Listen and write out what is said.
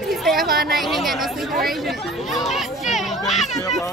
He stay up all night. He ain't got no sleep arrangement.